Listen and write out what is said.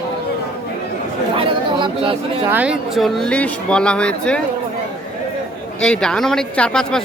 50 চাই, 40 বলা হয়েছে। এইটা আনুমানিক 4-5 মাস।